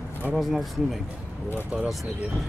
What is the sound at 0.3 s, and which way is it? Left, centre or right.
Speech, centre.